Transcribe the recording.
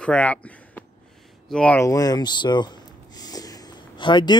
Crap. There's a lot of limbs, so I do.